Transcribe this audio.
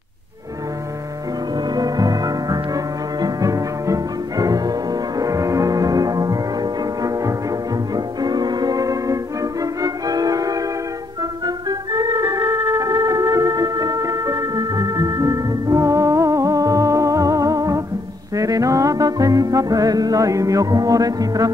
Oh, serenata senza bella, il mio cuore si trasforma.